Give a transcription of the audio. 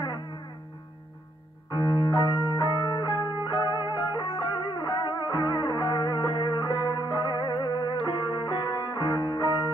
(no speech)